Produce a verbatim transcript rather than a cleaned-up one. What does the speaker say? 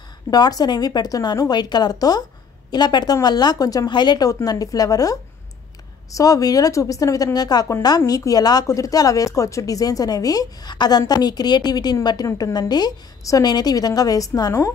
Dots అనేవి పెడుతున్నాను white కలర్తో. ఇలా పెడతాం వల్ల కొంచెం హైలైట్ అవుతుందండి ఫ్లవర్. సో వీడియోలో చూపిస్తున్న విధంగా కాకుండా మీకు ఎలా కుదిరితే అలా వేసుకోవచ్చు డిజైన్స్ అనేవి, అదంతా మీ క్రియేటివిటీని బట్టి ఉంటుందండి. సో నేనైతే ఈ విధంగా వేస్తున్నాను.